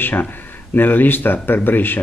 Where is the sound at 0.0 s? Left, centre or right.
Left.